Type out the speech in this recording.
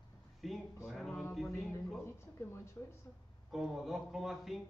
5 es a 95, Que hemos hecho eso. Como 2,5.